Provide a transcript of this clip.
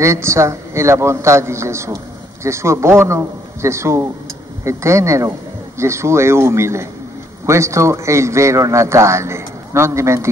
E la bontà di Gesù. Gesù è buono, Gesù è tenero, Gesù è umile. Questo è il vero Natale, non dimenticate.